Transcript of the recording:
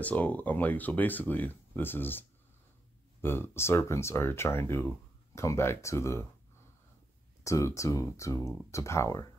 So I'm like, so basically this is the serpents are trying to come back to power.